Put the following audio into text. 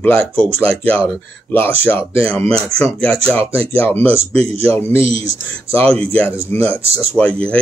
Black folks like y'all that lost y'all damn man. Trump got y'all think y'all nuts big as y'all knees. So all you got is nuts. That's why you hate.